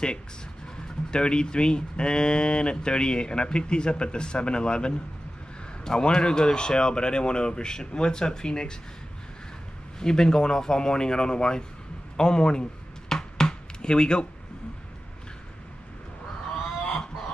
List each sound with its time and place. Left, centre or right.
1.1 s speech: left
9.9 s speech: centre
13.1 s chopping: centre